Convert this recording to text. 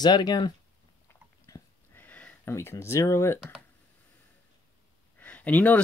That again. And we can zero it. And you notice